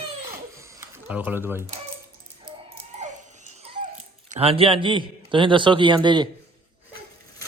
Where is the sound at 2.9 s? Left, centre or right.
Right.